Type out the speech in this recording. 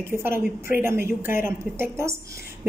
You, Father, we pray that may you guide and protect us.